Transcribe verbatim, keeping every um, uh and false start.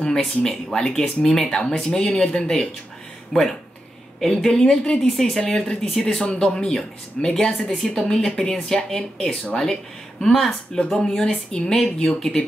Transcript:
Un mes y medio, ¿vale? Que es mi meta, un mes y medio nivel treinta y ocho. Bueno, el del nivel treinta y seis al nivel treinta y siete son dos millones. Me quedan setecientos mil de experiencia en eso, ¿vale? Más los dos millones y medio que te